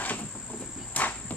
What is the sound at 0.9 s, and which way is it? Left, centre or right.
Cricket, left.